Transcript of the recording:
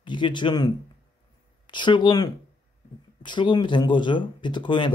이게 지금 출금이 된 거죠. 비트코인에.